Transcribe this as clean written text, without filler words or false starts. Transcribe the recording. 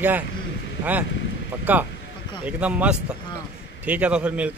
है? हैं? पक्का? पक्का। एकदम मस्त? हाँ। ठीक है, तो फिर मिलते।